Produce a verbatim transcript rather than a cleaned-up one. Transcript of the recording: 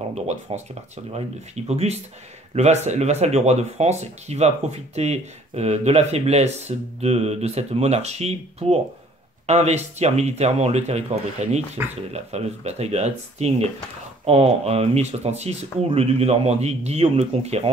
Parlons de roi de France qu'à partir du règne de Philippe Auguste, le, vassal, le vassal du roi de France qui va profiter euh, de la faiblesse de, de cette monarchie pour investir militairement le territoire britannique. C'est la fameuse bataille de Hastings en euh, mille soixante-six, où le duc de Normandie, Guillaume le Conquérant,